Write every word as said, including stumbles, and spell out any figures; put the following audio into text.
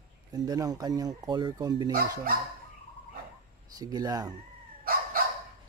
Ganda ng kanyang color combination. Sige lang.